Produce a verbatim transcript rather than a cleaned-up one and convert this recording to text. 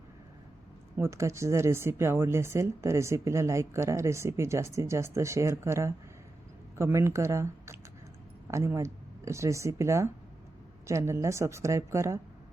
मोदकाची जर रेसिपी आवडली असेल तर रेसिपीला लाईक करा, रेसिपी जास्तीत जास्त शेअर करा, कमेंट करा आणि मा रेसिपीला चॅनलला सबस्क्राईब करा.